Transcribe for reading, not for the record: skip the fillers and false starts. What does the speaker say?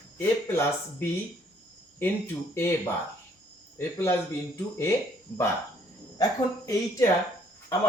A plus B into A bar, A plus B into A bar. এখন এইটা আমার।